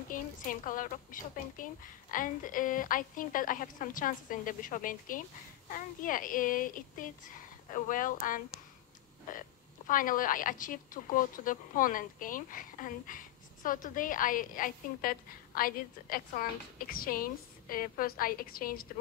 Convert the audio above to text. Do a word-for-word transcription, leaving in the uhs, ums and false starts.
Game, same color of bishop endgame, and uh, I think that I have some chances in the bishop endgame, and yeah, uh, it did well, and uh, finally I achieved to go to the pawn endgame. And so today I, I think that I did excellent exchange. Uh, first I exchanged.